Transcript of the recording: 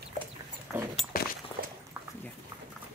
Yeah.